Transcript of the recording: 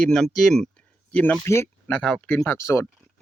จิ้มน้ำจิ้ม จิ้มน้ำพริกนะครับ กินผักสด